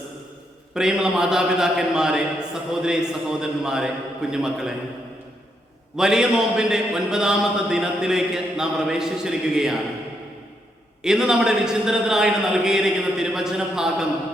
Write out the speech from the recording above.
പ്രിയമുള്ള മാതാപിതാക്കന്മാരെ, സഹോദരി സഹോദരന്മാരെ, കുഞ്ഞുമക്കളെ, വലിയ നോമ്പിന്റെ 9-ാമത്തെ ദിനത്തിലേക്ക് നാം പ്രവേശിച്ചിരിക്കുകയാണ്. ഇന്ന് നമ്മുടെ വിചിന്തനത്തിനായിട്ട് നൽകിയിരിക്കുന്ന തിരുവചന ഭാഗം.